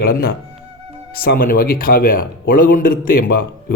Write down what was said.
ಸಾಮಾನ್ಯವಾಗಿ ಕಾವ್ಯ ಒಳಗೊಂಡಿರುತ್ತೆ ಎಂಬ.